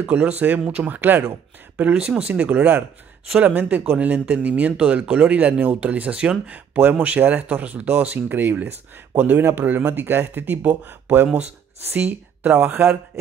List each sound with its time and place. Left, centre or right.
0.0 s speech: right
2.3 s speech: right
9.4 s speech: right
9.7 s speech: right